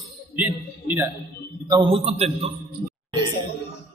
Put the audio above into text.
Bien, mira, estamos muy contentos.